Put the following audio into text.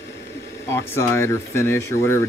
oxide or finish or whatever.